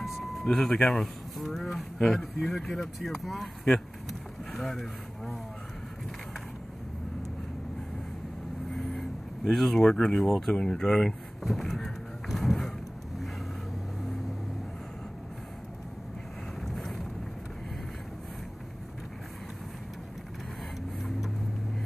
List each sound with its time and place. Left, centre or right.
0.0 s music: centre
1.4 s speech: centre
8.7 s a sound: centre
10.5 s speech: centre
16.6 s boat: centre